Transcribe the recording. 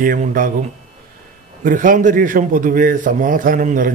ഉണ്ടാകും. ഗൃഹാന്തരീക്ഷം പൊതുവെ സമാധാനം നിറഞ്ഞ.